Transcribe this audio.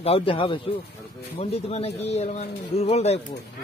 গাঁৱত দেখা পাইছোঁ মন্দিৰটো মানে কি অলপমান দুৰ্বল টাইপৰ।